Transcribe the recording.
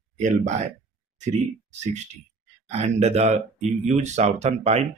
L by 360. And the you use southern pine.